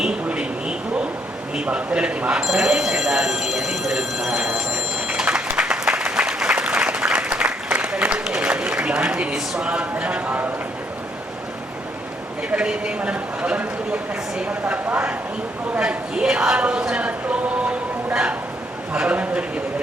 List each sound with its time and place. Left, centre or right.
0.0 s vehicle: centre
1.5 s speech: centre
2.4 s speech: centre
4.9 s applause: centre
8.4 s a man's voice: right
12.5 s speech: centre
15.8 s a sound: centre
18.9 s speech: right